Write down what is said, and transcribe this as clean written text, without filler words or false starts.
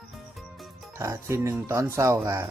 ถ้าสินึ่งตอนเช้าก็